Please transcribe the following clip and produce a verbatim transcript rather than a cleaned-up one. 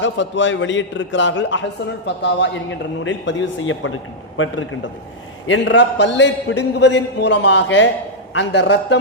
ஃபத்வாவை வெளியிட்டிருக்கிறார்கள். அஹ்சனுல் ஃபத்தாவா என்கின்ற நூலில் பதிவு செய்யப்பட்டிருக்கின்றது. என்ற பல்லை பிடுங்குவதின் மூலமாக அந்த இரத்தம்.